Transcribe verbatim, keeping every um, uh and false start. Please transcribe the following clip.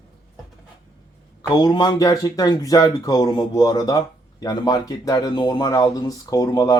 Kavurmam gerçekten güzel bir kavurma bu arada. Yani marketlerde normal aldığınız kavurmalar.